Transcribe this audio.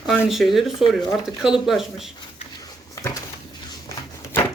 Aynı şeyleri soruyor. Artık kalıplaşmış.